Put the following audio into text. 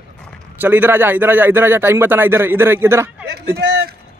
चल, इधर आजा, इधर आजा, इधर आजा. टाइम बताना. इधर, इधर, इधर आ.